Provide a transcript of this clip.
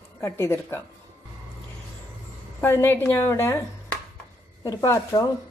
Cut ചെയ്തെടുക്കാം. അപ്പം അതിനായിട്ട് ഞാൻ ഇവിടെ ഒരു പാത്രം